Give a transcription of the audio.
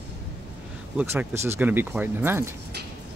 Looks like this is going to be quite an event.